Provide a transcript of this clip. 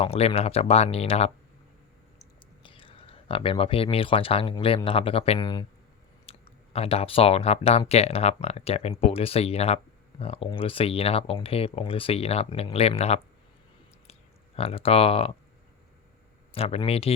2 เล่มนะครับ จากบ้านนี้นะครับ เป็นประเภทมีดควานช้าง1เล่มนะครับ แล้วก็เป็น ดาบศอกนะครับ ด้ามแกะนะครับแกะเป็นปู่ฤาษีนะครับ องค์ฤาษีนะครับ องค์เทพองค์ฤาษีนะครับ1เล่มนะครับ แล้วก็ เป็นมีดที่